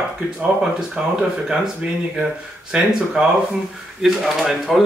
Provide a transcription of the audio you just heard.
Gibt es auch beim Discounter für ganz wenige Cent zu kaufen, ist aber ein tolles.